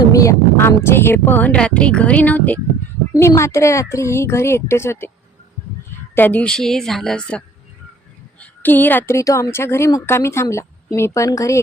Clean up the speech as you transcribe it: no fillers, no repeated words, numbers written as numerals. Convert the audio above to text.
तुम्ही या. आमचे हे पण रात्री घरी नव्हते. मी मात्र रात्री घरी एकटेच होते. त्या दिवशी झालं असं की रात्री तो आमच्या घरी मुक्कामी थांबला. मी पण घरी.